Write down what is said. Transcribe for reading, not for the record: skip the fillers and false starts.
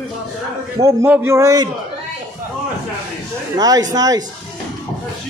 Move, move your head. Nice, nice.